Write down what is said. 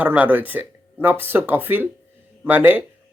ধারণা রয়েছে। নফস কফিল মানে